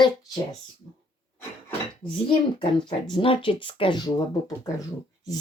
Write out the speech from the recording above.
Це чесно. З'їм конфет, значить, скажу або покажу.